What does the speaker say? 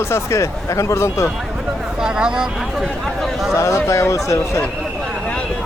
বলছে আজকে এখন পর্যন্ত? 4000 টাকা বলছে ব্যবসায়ী।